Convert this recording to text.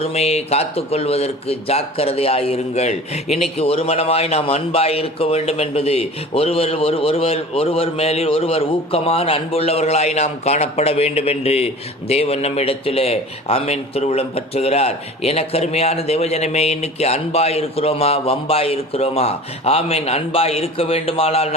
ஒருமையை காத்துக்கொள்வதற்கு ஜாக்கிரதையாயிருங்கள். இன்னைக்கு ஒரு மனமாய் நாம் அன்பாய் இருக்க வேண்டும் என்பது, ஒருவர் ஒருவர் ஒருவர் மேலில் ஒருவர் ஊக்கமான அன்புள்ளவர்களாய் நாம் காணப்பட வேண்டும் என்று தேவன் நம்மிடத்தில் ஆமென் திருவுளம் பற்றுகிறார். எனக்கு அருமையான தேவஜனமே, இன்னைக்கு அன்பாய் இருக்கிறோமா, வம்பாய் இருக்கிறோமா? ஆமென். அன்பாய் இருக்க வேண்டுமானால்.